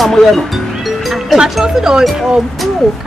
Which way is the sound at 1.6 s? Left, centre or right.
Centre.